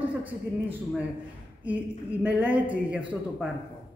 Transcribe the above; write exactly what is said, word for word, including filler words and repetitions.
Θα ξεκινήσουμε η, η μελέτη για αυτό το πάρκο;